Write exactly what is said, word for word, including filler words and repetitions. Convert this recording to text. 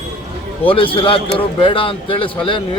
Police ಇಲಾಖೆಯವರು ಬೇಡ ಅಂತೇಳಿ ಸಲಹೆ.